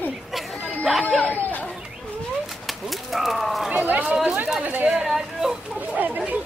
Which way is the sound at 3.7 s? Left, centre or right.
Right.